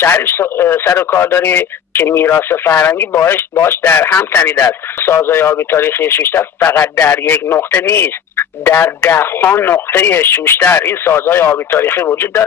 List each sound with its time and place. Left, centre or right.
0.0 s speech: left